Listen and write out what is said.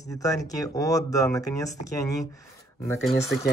Детальки, о да, наконец-таки они.